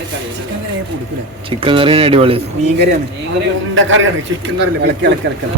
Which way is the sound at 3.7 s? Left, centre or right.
Right.